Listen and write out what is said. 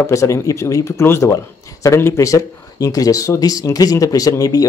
Pressure, if you close the valve, suddenly pressure increases. So this increase in the pressure may be